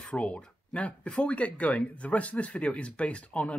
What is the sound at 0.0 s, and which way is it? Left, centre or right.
Speech, left.